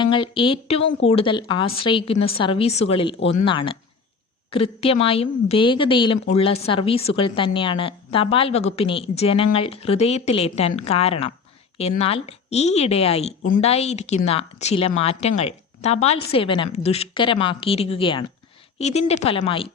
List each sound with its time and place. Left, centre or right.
0.0 s a woman's voice: centre